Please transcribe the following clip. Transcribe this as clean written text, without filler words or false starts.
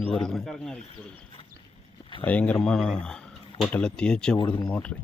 வருதுங்க. பயங்கரமான ஹோட்டலில் தேய்ச்சே ஓடுதுங்க மோட்ரு.